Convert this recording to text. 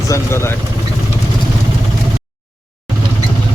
जंगल आहे.